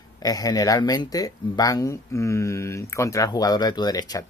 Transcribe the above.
Generalmente van contra el jugador de tu derecha.